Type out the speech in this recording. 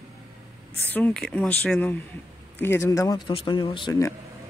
Сумки в машину. Едем домой, потому что у него сегодня.